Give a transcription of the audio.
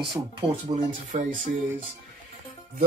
Sort of portable interfaces.